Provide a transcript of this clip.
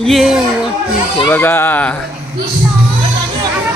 ये हे बघा.